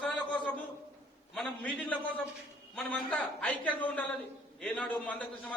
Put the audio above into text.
అవసరాల కోసము, మనం మీటింగ్ల కోసం మనమంతా ఐక్యంగా ఉండాలని ఏనాడు మందకృష్ణ.